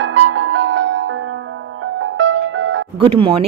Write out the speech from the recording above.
Good morning.